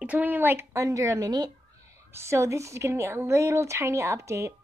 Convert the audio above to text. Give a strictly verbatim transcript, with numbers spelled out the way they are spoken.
It's only like under a minute. So this is gonna be a little tiny update.